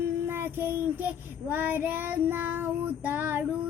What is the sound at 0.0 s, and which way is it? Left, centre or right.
Child singing, right.